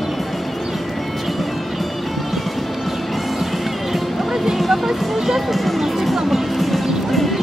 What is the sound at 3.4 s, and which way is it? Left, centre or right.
Music, centre.